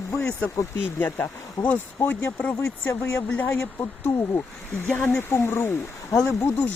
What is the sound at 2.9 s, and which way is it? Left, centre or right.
Speech, left.